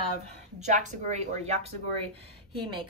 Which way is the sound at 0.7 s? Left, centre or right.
Right.